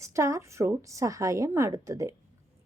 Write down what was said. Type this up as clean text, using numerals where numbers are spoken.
Star fruit ಸಹಾಯ ಮಾಡುತ್ತದೆ.